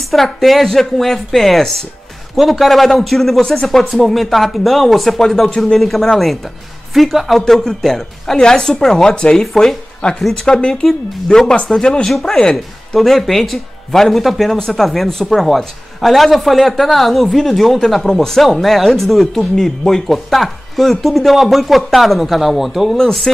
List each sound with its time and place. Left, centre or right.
0.1 s a woman's voice: centre
13.0 s speech: centre
22.9 s a woman's voice: centre